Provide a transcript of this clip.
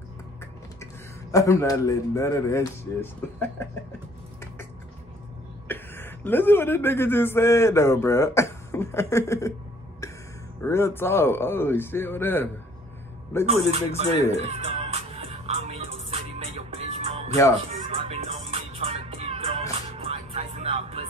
I'm not letting none of that shit slide. Listen what this nigga just said though, bro. Real talk. Oh shit, whatever. Look what this nigga said. Yeah.